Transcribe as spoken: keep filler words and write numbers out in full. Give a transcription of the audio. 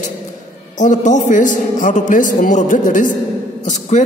On the top face, I have to place one more object, that is a square.